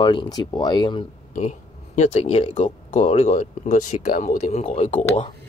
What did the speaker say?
連接位咁，咦？一直以嚟呢個設計冇點改過啊！